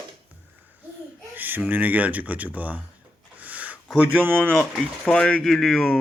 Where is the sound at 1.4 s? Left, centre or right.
Right.